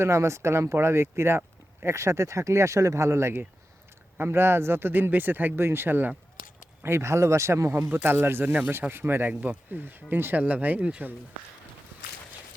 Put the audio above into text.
নামাজ কালাম পড়া ব্যক্তিরা একসাথে থাকলে আসলে ভালো লাগে। আমরা যতদিন বেঁচে থাকবো ইনশাল্লাহ এই ভালোবাসা মহব্বত আল্লাহর জন্য আমরা সবসময় রাখবো ইনশাল্লাহ ভাই। ইনশাল্লাহ।